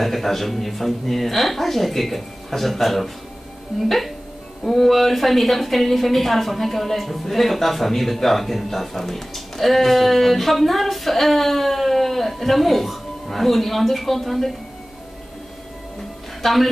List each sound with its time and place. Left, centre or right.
0.0 s a woman's voice: centre
16.4 s a woman's voice: centre